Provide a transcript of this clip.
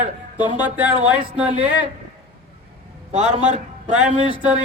92 ವಯಸ್ಸಿನಲ್ಲಿ farmer prime minister.